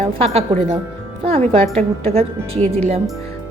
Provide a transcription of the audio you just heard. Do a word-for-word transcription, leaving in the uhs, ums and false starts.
ফাঁকা করে দাও। তো আমি কয়েকটা ভুট্টা গাছ উঠিয়ে দিলাম।